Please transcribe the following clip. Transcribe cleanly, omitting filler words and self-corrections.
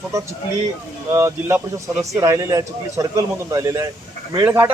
स्वतः चिखली जिल्हा परिषद सदस्य राहिलेले आहे, चिखली सर्कलमधून राहिलेले आहे. मेळघाट.